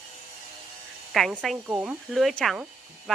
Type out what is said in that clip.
Cánh xanh cốm, lưỡi trắng.